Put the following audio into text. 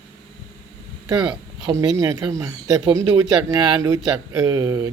ก็คอมเมนต์งานเข้ามา แต่ผมดูจากงานดูจาก